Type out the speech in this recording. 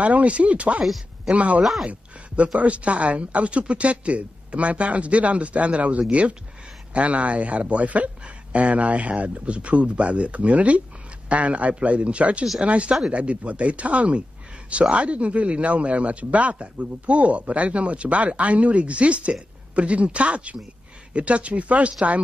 I'd only seen it twice in my whole life. The first time, I was too protected. My parents did understand that I was a gift, and I had a boyfriend, and I was approved by the community, and I played in churches, and I studied. I did what they told me. So I didn't really know very much about that. We were poor, but I didn't know much about it. I knew it existed, but it didn't touch me. It touched me first time.